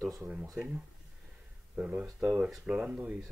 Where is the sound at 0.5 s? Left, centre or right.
Right.